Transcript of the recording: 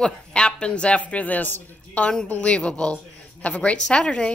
What happens after this? Unbelievable. Have a great Saturday.